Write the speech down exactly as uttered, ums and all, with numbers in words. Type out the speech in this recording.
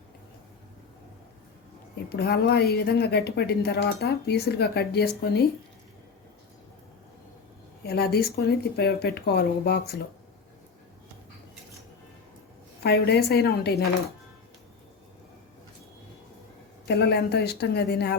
ఇప్పుడు హల్వా ఈ విధంగా గట్టిపడిన తర్వాత పీసులుగా కట్ చేసుకొని ఇలా తీసుకొని పెట్టుకోవాలి ఒక బాక్స్లో. ఫైవ్ డేస్ అయినా ఉంటాయి నిల్వ. పిల్లలు ఎంతో ఇష్టంగా తినే.